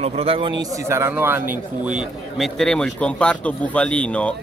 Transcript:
Protagonisti saranno anni in cui metteremo il comparto bufalino